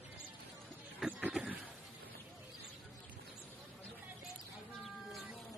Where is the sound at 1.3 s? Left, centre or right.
Centre.